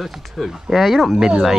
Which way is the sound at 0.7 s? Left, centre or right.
Centre.